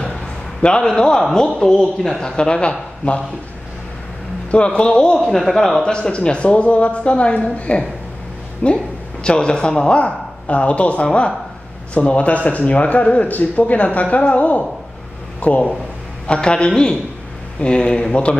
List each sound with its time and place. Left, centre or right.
0.0 s a sound: centre
1.2 s speech: centre
4.5 s speech: left
5.1 s speech: centre
5.9 s speech: centre
16.3 s speech: centre